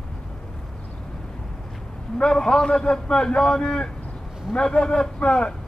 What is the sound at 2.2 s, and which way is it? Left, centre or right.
A man's voice, centre.